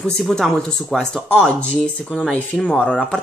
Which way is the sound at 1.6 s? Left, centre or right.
Left.